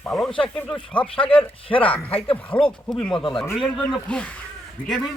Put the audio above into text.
পালং শাক কিন্তু সব শাকের সেরা, খাইতে ভালো, খুবই মজা লাগে, শরীরের জন্য খুব ভিটামিন।